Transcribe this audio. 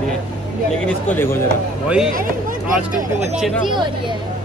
है, लेकिन इसको देखो जरा भाई, आजकल के बच्चे ना। हो रही है।